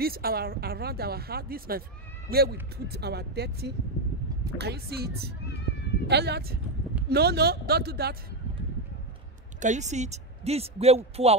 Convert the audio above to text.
This our around our house. This my where we put our dirty. Can you see it? Elliot? No, no, don't do that. Can you see it? This where we put our